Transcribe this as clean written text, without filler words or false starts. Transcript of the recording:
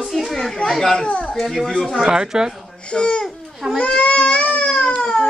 I gotta give you a Fire truck? How much?